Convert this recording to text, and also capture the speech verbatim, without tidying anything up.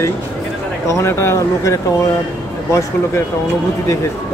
তখন একটা লোকের একটা বয়স্ক লোকের একটা অনুভূতি দেখে।